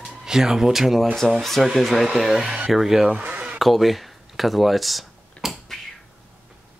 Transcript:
Yeah, we'll turn the lights off. Circa's right there. Here we go. Colby, cut the lights.